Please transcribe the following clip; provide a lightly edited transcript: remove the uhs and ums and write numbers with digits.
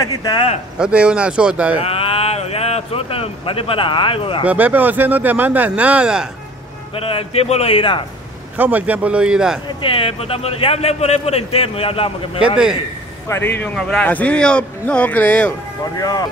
Aquí está. Yo te digo una sota. Claro, ya la sota vale para algo, ¿verdad? Pero Pepe José no te manda nada. Pero el tiempo lo dirá. ¿Cómo el tiempo lo dirá? El tiempo, estamos, ya hablé por él por interno, ya hablamos. Que me va a venir. Un cariño, un abrazo. Así dijo, no creo. Por Dios.